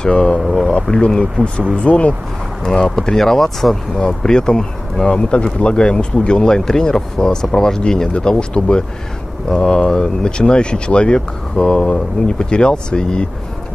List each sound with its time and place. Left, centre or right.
0.0 s speech: centre
0.4 s speech: centre
0.8 s speech: centre
2.6 s speech: centre